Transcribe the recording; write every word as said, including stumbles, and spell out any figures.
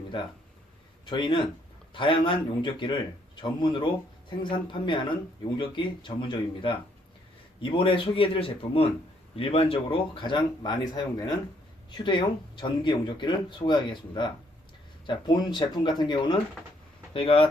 입니다. 저희는 다양한 용접기를 전문으로 생산 판매하는 용접기 전문점입니다. 이번에 소개해드릴 제품은 일반적으로 가장 많이 사용되는 휴대용 전기 용접기를 소개하겠습니다. 자, 본 제품 같은 경우는 저희가